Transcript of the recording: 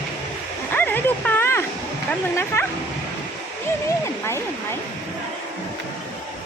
อ่ะเดี๋ยวให้ดูปลาแป๊บนึงนะคะ นี่นี่เห็นไหมเห็นไหม